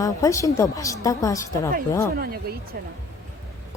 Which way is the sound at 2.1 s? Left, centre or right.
Right.